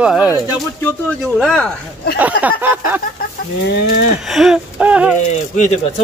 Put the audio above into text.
Cov muab cua tuaj yus na. Kuv yog cov kom txhob.